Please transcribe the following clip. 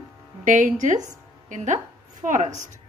Dangers in the forest.